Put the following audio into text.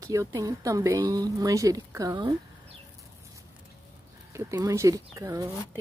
Aqui eu tenho também manjericão. Aqui eu tenho manjericão.